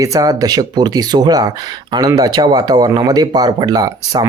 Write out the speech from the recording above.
चा दशकपूर्ती सोहळा आनंदाच्या वातावरणामध्ये पार पडला.